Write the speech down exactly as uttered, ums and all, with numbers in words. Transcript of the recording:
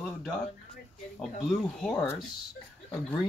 Duck, a blue horse, a green.